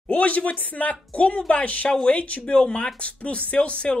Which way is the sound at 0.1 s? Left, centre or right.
Left.